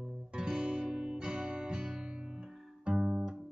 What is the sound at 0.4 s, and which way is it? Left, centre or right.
Music, centre.